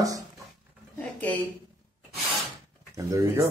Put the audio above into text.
Okay. And there you go.